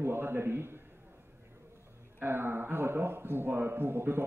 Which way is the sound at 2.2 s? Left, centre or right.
Right.